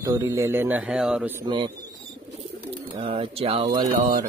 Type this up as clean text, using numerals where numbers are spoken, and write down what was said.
कटोरी ले लेना है और उसमें चावल और।